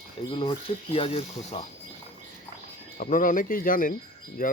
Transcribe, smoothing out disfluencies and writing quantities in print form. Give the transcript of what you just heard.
এগুলো হচ্ছে পেঁয়াজের খোসা। আপনারা অনেকেই জানেন, যারা।